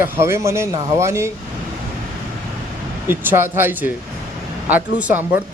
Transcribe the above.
હવે મને નહાવાની ઈચ્છા થાય છે. આટલું સાંભળતા.